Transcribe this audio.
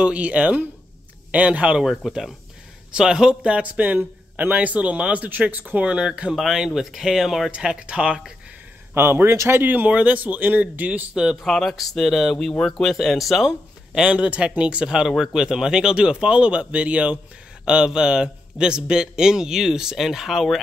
OEM and how to work with them. So I hope that's been a nice little Mazdatrix corner combined with KMR Tech Talk. We're going to try to do more of this. We'll introduce the products that we work with and sell and the techniques of how to work with them. I think I'll do a follow-up video of this bit in use and how we're